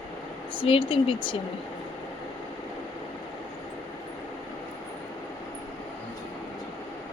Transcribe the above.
Sweet తినిపించండి.